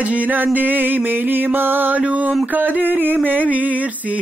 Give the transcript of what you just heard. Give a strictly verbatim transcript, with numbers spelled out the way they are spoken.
Acilen değmeli malum kaderime bir sihir.